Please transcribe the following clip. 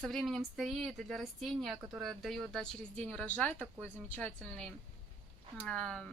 Со временем стареет, и для растения, которое отдает, да, через день урожай такой замечательный,